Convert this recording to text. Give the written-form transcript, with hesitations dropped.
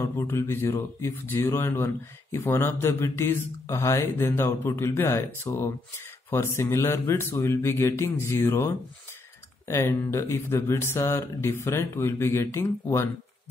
Output will be 0. If 0 and 1, if one of the bit is high, then the output will be high. So for similar bits we will be getting 0, and if the bits are different we will be getting 1.